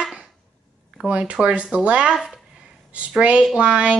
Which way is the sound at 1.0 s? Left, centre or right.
Right.